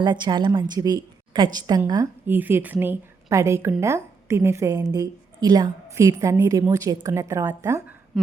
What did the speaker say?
చాలా చాలా మంచివి. ఖచ్చితంగా ఈ సీడ్స్ని పడేయకుండా తినేసేయండి. ఇలా సీడ్స్ అన్నీ రిమూవ్ చేసుకున్న తర్వాత.